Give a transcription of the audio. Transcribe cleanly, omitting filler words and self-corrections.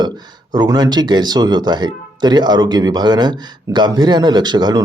रुग्णांची गैरसोय होत आहे. तरी आरोग्य विभागानं गांभीर्यानं लक्ष घालून.